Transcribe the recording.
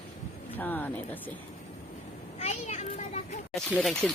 छान आहेत असे. काश्मीर.